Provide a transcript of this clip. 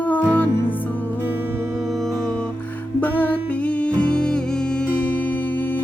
นสู่เบิดปี